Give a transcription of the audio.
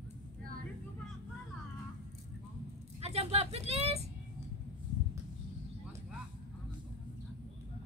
Aja babit, Lis.